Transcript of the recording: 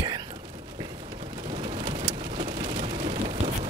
כן.